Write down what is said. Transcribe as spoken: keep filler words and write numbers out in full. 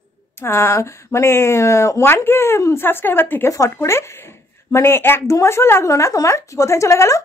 মানে one K subscriber থেকে ফট করে মানে এক দু মাসও লাগলো না তোমার কি কোথায় চলে গেল?